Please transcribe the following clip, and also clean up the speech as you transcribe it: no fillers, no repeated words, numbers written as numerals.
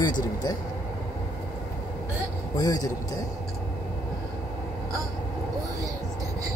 泳いでるみたい？泳いでるみたい？あ、泳いでるみたい。